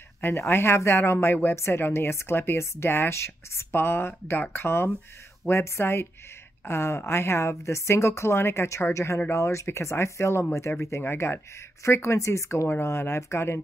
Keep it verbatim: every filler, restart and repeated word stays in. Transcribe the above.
And I have that on my website, on the Asclepius dash spa dot com website. Uh, I have the single colonic. I charge a hundred dollars because I fill them with everything. I got frequencies going on. I've got